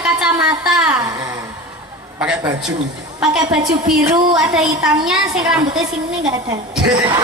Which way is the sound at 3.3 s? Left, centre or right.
Centre.